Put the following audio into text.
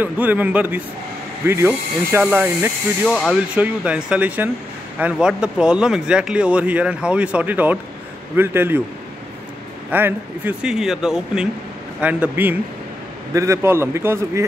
Do remember this video. Inshallah, in next video I will show you the installation and what the problem exactly over here and how we sort it out, will tell you. And if you see here the opening and the beam, there is a problem because we